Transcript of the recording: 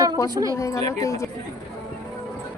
পছন্দ হয়ে গেল। তো এই যে।